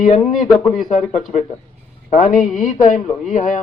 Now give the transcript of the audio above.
ఇవన్నీ డబ్బులు ఈసారి ఖర్చు పెట్టారు. కానీ ఈ టైంలో ఈ హయా.